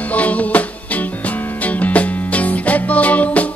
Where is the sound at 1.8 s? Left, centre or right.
Left.